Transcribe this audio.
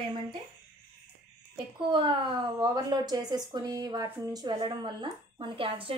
ఏమంటే ఎక్కువ ఓవర్లోడ్ చేసేసుకుని వాటి నుంచి వెళ్ళడం వల్ల మనకి యాక్సిడెంట్.